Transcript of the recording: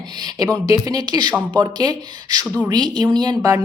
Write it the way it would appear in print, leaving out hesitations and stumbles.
এবং ডেফিনেটলি সম্পর্কে শুধু রিইউনিয়ন বা